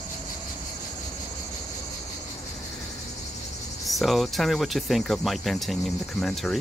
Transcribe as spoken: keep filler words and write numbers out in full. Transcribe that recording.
So tell me what you think of my painting in the commentary.